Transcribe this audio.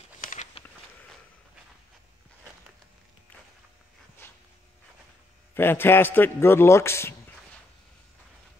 Fantastic, good looks.